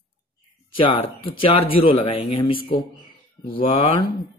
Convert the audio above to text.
4, तो 4 0 लगाएंगे हम इसको, 1।